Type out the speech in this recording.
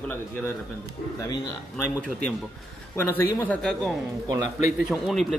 Que quiero de repente. También no hay mucho tiempo. Bueno, seguimos acá con la PlayStation 1 y